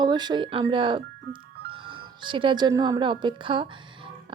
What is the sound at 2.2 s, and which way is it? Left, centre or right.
Speech, centre.